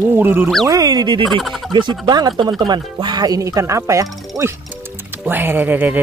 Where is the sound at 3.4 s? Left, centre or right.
Right.